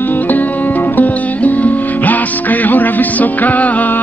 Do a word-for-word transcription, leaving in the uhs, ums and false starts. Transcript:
Láska je hora vysoká.